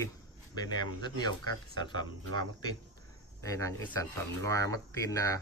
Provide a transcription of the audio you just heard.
Bên em rất nhiều các sản phẩm loa Martin. Đây là những sản phẩm loa Martin.